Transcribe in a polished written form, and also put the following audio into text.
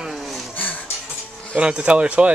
Don't have to tell her twice.